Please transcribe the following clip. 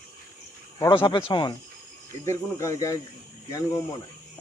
বড় সাপের সমান। এদের কোনো জ্ঞানগম্য নাই।